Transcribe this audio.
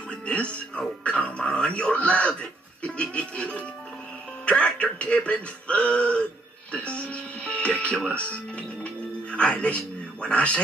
Doing this? Oh, come on, you'll love it. Tractor tipping's fun. This is ridiculous. All right, listen, when I say